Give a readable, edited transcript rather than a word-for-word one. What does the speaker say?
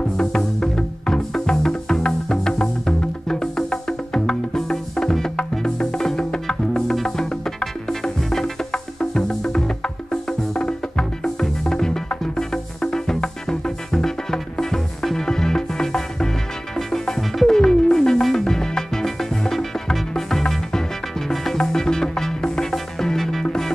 (no speech)